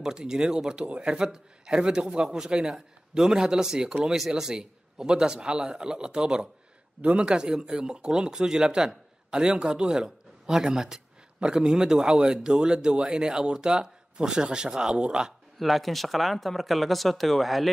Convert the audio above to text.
Barto engineer uu barto oo xirfadii qofka ku shaqeynaa, doomin hadda la siiyo, kalluumaysi la siiyo oo baddaas maxaa la tababaro, doomankaas ay kalluunka kusoo jilaabtaan, alyoomka hadduu helo waa dhammaatay. Marka muhiimadda waxaa waaye dowladda waa inay abuurtaa fursad shaqo abuur ah. Laakiin shaqo la'aanta marka laga soo tago waxaa.